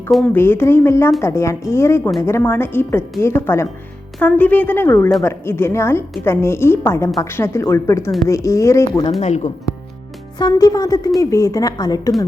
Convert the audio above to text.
വീക്കവും വേദനയുമെല്ലാം തടയാൻ ഏറെ ഗുണകരമാണ് ഈ പ്രത്യേക ഫലം. സന്ധിവേദനകളുള്ളവർ ഇതിനാൽ തന്നെ ഈ പഴം ഭക്ഷണത്തിൽ ഉൾപ്പെടുത്തുന്നത് ഏറെ ഗുണം നൽകും. സന്ധിവാതത്തിന്റെ വേദന അലട്ടുന്നുണ്ടോ?